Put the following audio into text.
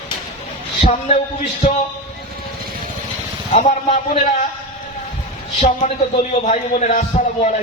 সামনে উপবিষ্ট আমার মা বোনেরা, সম্মানিত দলীয় ভাই বোনেরা, আসসালামু আলাইকুম।